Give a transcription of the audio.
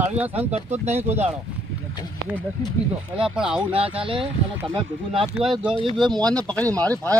દારૂ સંગ કરતો જ નહીં કોઈ દાડો. મેં નથી પીધો. એટલે પણ આવું ના ચાલે અને તમે ભેગું ના પીવાય. એ બે મોહનને પકડી મારી ફાય.